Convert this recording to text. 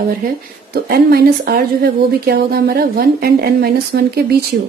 है, तो n minus are जो है वो भी क्या होगा हमारा 1 and n minus 1 के बीच ही होगा।